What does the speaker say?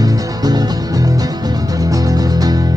(no speech)